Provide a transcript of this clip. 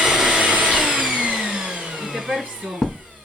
І тепер все.